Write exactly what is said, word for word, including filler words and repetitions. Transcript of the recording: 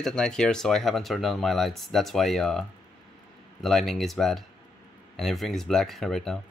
At night here, so I haven't turned on my lights. That's why uh, the lighting is bad and everything is black right now.